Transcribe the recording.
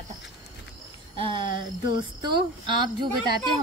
दोस्तों, आप जो बताते हैं।